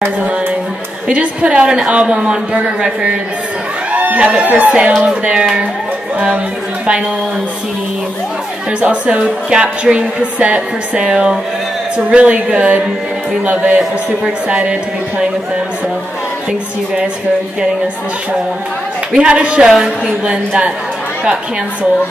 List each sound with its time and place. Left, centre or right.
1.0 s a woman's voice: right
6.1 s speech: right
8.8 s a woman's voice: right
19.1 s a woman's voice: right